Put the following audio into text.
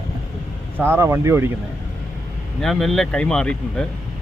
Sarah വണ്ടി ഓടിക്കുന്നത്. ഞാൻ മെല്ലെ കൈമാറിയിട്ടുണ്ട്.